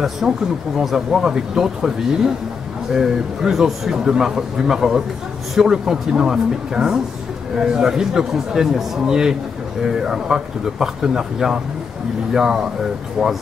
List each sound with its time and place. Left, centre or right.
0.2 s speech: centre